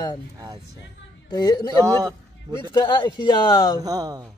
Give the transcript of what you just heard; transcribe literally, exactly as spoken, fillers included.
अच्छा। तो ये खियाव। हाँ।